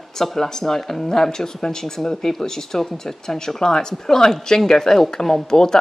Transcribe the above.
Supper last night, and Jules was mentioning some of the people that she's talking to, potential clients, and by jingo, if they all come on board,